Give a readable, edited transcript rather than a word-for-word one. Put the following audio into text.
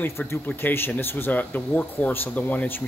For duplication, this was the workhorse of the 1-inch